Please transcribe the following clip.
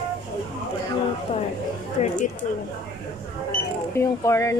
Ito, 32. Yung corner.